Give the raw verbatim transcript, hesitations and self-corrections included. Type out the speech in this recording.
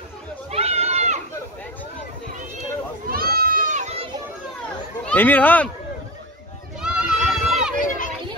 Emirhan.